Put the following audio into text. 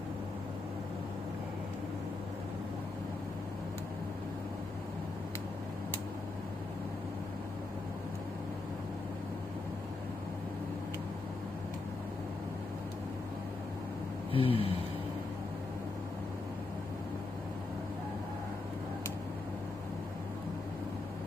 (no speech)